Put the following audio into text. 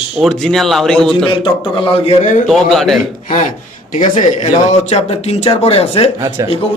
Original Lahori কবুতর। Original টকটকা লাল গিয়ারের। Top লাটের। হ্যাঁ, ঠিক আছে। এটা হচ্ছে আপনার 3-4 পরে আছে। আচ্ছা। এই।